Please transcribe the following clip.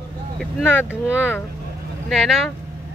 इतना धुआं नैना।